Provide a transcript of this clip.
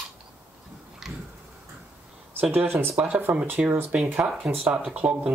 So dirt and splatter from materials being cut can start to clog the